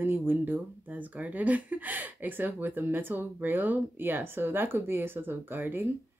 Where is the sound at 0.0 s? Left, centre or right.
Right.